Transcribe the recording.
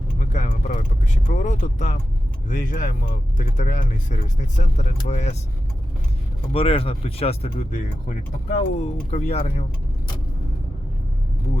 Вмикаємо правий показчик повороту та заїжджаємо в територіальний сервісний центр НВС. Обережно, тут часто люди ходять по каву у кав'ярню.